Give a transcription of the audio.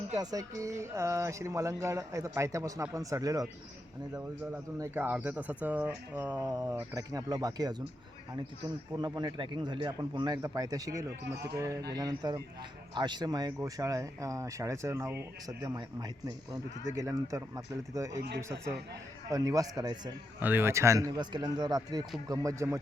ते असं आहे की श्री मलंगगड इथं पायथ्यापासून आपण चढलेलो आहोत आणि जवळजवळ अजून एक अर्ध्या तासाचं ट्रॅकिंग आपलं बाकी आहे अजून. आणि तिथून पूर्णपणे ट्रॅकिंग झाली, आपण पुन्हा एकदा पायथ्याशी गेलो की मग तिकडे गेल्यानंतर आश्रम आहे, गोशाळा आहे. शाळेचं नाव सध्या माहीत नाही, परंतु तिथे गेल्यानंतर आपल्याला तिथं एक दिवसाचं निवास करायचं आहे. अरे वा, छान. निवास केल्यानंतर रात्री खूप गंमत जम्मत.